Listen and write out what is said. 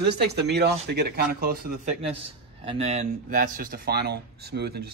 This takes the meat off to get it kind of close to the thickness, and then that's just a final smooth and just